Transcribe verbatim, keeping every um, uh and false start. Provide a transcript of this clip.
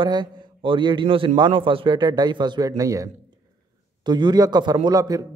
है और ये एडिनोसिन मोनोफॉस्फेट है, डाईफॉस्फेट नहीं है। तो यूरिया का फार्मूला फिर।